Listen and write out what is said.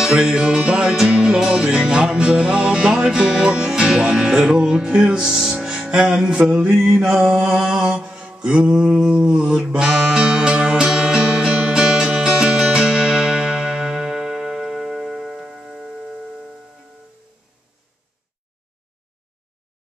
Cradled by two loving arms that I'll die for, one little kiss and Felina, goodbye.